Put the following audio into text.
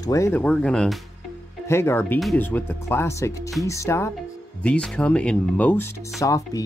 Way that we're gonna peg our bead is with the classic T-stop. These come in most soft bead.